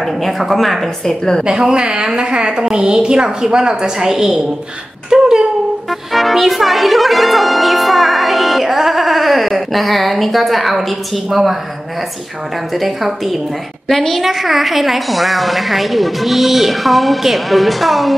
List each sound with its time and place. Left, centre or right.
0.0 s speech: centre
1.4 s a woman's voice: centre
5.9 s speech: centre
12.7 s speech: centre
14.2 s speech: centre